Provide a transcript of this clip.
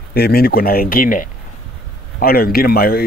Mimi niko na wengine. Wale wengine.